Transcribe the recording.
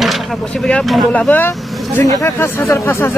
थाखा गरसेबो गैया। मन्दलाबो जोंनिफ्राय 5000 5000।